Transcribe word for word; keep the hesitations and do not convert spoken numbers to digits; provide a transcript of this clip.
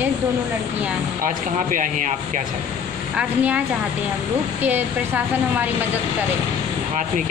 दोनों लड़कियां हैं। आज कहाँ पे आए हैं आप, क्या चाहते हैं? आज न्याय चाहते हैं हम लोग कि प्रशासन हमारी मदद करे। हाथ में।